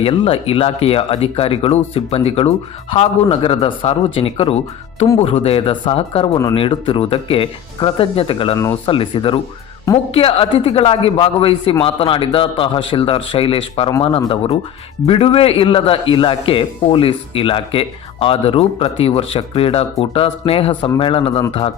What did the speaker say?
ಎಲ್ಲ ಇಲಾಖೆಯ ಅಧಿಕಾರಿಗಳು, ಸಿಬ್ಬಂದಿಗಳು ಹಾಗೂ ನಗರದ ಸಾರ್ವಜನಿಕರು ತುಂಬು ಹೃದಯದ ಸಹಕಾರವನ್ನು ನೀಡುತ್ತಿರುವುದಕ್ಕೆ ಕೃತಜ್ಞತೆಗಳನ್ನು ಸಲ್ಲಿಸಿದರು. ಮುಖ್ಯ ಅತಿಥಿಗಳಾಗಿ ಭಾಗವಹಿಸಿ ಮಾತನಾಡಿದ ತಹಶೀಲ್ದಾರ್ ಶೈಲೇಶ್ ಪರಮಾನಂದ್ ಅವರು, ಬಿಡುವೇ ಇಲ್ಲದ ಇಲಾಖೆ ಪೊಲೀಸ್ ಇಲಾಖೆ. ಆದರೂ ಪ್ರತಿ ವರ್ಷ ಕ್ರೀಡಾಕೂಟ, ಸ್ನೇಹ ಸಮ್ಮೇಳನದಂತಹ.